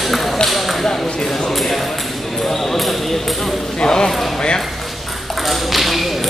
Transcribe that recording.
Sí, vamos, vaya.